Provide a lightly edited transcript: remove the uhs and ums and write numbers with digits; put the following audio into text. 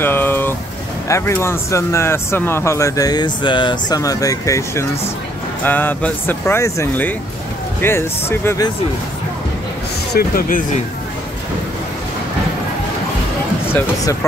So everyone's done their summer holidays, their summer vacations, but surprisingly, yeah, it's super busy. Super busy. So.